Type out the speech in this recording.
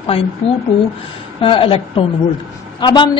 6.22 electron volt. अब हमने